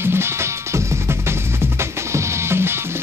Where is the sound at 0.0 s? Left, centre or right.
Right.